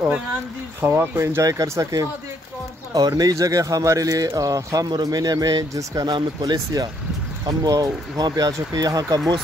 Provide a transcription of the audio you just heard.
हवा को एंजॉय कर सकें। और नई जगह हमारे लिए हम रोमानिया में जिसका नाम है पोलेसिया, हम वहाँ पे आ चुके हैं। यहाँ का मौसम।